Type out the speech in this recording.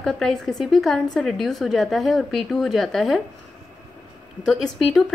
का प्राइस किसी भी कारण से रिड्यूस हो जाता है और P2 हो जाता है, तो इस P2।